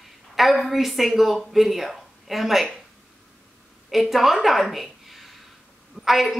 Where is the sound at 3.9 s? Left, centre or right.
Centre.